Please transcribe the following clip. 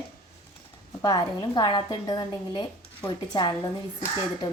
അപ്പോൾ ആരെങ്കിലും കാണാത്തുണ്ടെന്നുണ്ടെങ്കിൽ പോയിട്ട് ചാനലൊന്ന് വിസിറ്റ് ചെയ്തിട്ടൊന്ന്.